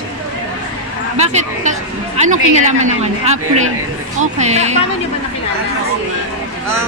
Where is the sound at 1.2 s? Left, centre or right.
Right.